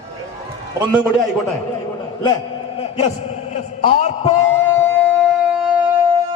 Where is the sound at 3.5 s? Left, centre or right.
Left.